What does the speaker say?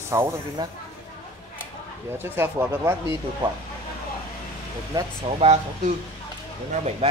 6 cm. Thì chiếc xe phù hợp cho các bác đi từ khoảng 1m63 64 đến 73.